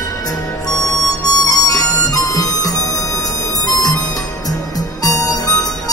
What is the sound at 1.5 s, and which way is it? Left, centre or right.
Harmonica, left.